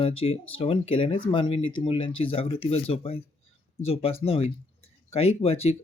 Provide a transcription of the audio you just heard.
श्रवण केल्यानेच मानवी नीतिमूल्यांची जागृती व जोपासना होईल. कायिक, वाचिक.